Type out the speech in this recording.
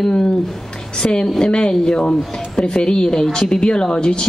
Se è meglio preferire i cibi biologici.